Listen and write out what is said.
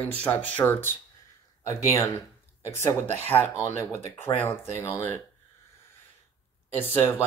Striped shirt again, except with the hat on it, with the crown thing on it. Instead of